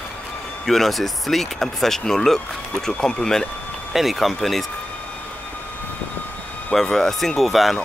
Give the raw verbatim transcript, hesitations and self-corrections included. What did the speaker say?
You will notice its sleek and professional look, which will complement any company's, whether a single van.